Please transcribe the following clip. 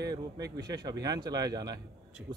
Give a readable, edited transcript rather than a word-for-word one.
रूप में एक विशेष अभियान चलाया जाना है।